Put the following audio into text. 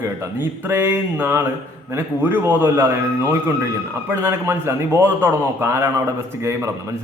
കേട്ടോ. നീ ഇത്രയും നാള് നിനക്ക് ഒരു ബോധമില്ലാതെയാണ് നീ നോക്കിക്കൊണ്ടിരിക്കുന്നത്. അപ്പോഴും നിനക്ക് മനസ്സിലാവും, നീ ബോധത്തോടെ നോക്കാം ആരാണ് അവിടെ ബെസ്റ്റ് ഗെയിമർ എന്ന്. മനസ്സിലായി?